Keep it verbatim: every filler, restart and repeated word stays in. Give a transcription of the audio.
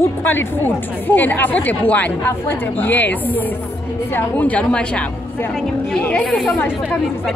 Good quality food and affordable one. Affordable. Yes. Unjalo uMashaba. Thank you so much for coming.